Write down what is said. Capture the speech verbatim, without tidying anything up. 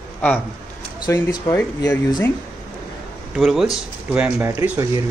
arm. So in this project we are using twelve volts two amp battery. So here